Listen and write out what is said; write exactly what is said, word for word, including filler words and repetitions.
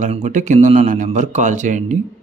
అనుకుంటే కింద ఉన్న నా నెంబర్కి కాల్ చేయండి.